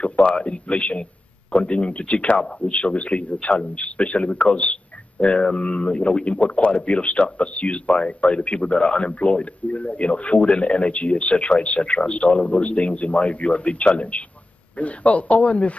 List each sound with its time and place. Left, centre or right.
0.0 s a man's voice: left